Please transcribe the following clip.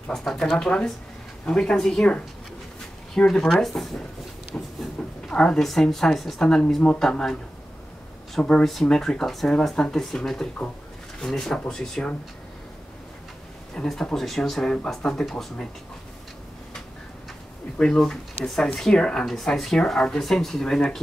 Bastante naturales. And we can see here the breasts are the same size, están al mismo tamaño. So very symmetrical, se ve bastante simétrico en esta posición. En esta posición se ve bastante cosmético. If we look, the size here and the size here are the same. Si ven aquí.